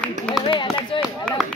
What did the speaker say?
ओए, अलर्ट ओए, अलर्ट।